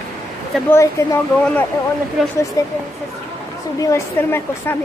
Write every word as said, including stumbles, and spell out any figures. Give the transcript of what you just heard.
Zabole te noge, ono, one prošle stepenice su bile strme ko sami.